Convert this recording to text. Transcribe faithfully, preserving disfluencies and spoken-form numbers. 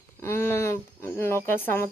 ఒక సంవత్సరం.